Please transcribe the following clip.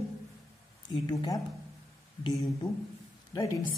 E2 cap du2, right? In